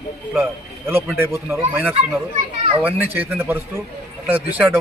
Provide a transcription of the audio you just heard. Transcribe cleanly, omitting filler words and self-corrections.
ఇట్లా డెవలప్మెంట్ అయిపోతున్నారు, మైనర్స్ ఉన్నారు. అవన్నీ చైతన్యపరుస్తూ అట్లా దిశ.